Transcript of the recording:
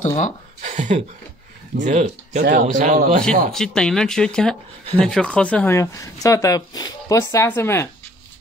Chỉ tỉnh nó chưa chết, nó chưa khó xí hả? Cho ta bớt xa xí mà.